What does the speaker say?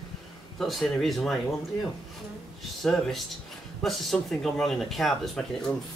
Don't see any reason why you won't, do you? No. Serviced. Unless there's something gone wrong in the cab that's making it run.